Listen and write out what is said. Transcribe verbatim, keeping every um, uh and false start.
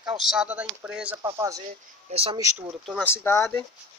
Calçada da empresa para fazer essa mistura. Estou na cidade.